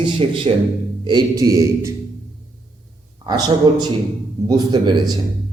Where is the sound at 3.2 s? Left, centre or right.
Centre.